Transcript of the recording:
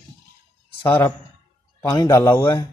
सारा पानी डाला हुआ है।